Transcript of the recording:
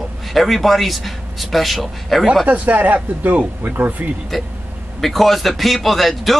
Everybody's special. What does that have to do with graffiti? Because the people that do